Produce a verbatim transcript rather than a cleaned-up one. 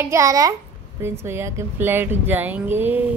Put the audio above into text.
जा रहा है। प्रिंस भैया के फ्लैट जाएंगे।